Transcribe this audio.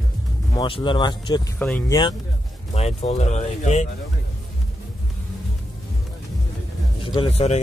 Mashinalar вообще qilingan. Magnitofonlar mana. Jiguli.